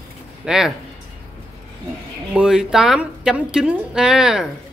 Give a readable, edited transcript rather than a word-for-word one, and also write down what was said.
Nè, 18.9 à.